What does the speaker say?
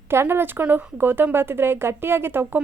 Candle ಹಚ್ಕೊಂಡು ಗೌತಮ್ ಬರ್ತಿದ್ರೆ ಗಟ್ಟಿಯಾಗಿ ತಬ್ಕೊಂಡ್.